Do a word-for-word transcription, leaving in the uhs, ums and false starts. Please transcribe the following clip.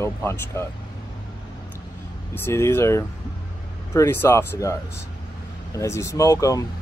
Punchcut. You see, these are pretty soft cigars. And as you smoke them,